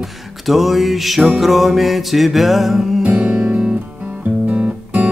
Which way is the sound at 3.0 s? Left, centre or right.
Right.